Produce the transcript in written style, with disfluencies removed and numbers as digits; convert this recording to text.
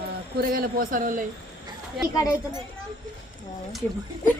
కూరగాయల పోసాను. ఇక్కడ.